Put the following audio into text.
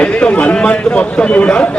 మొత్తం 1 మంత్ మొత్తం కూడా.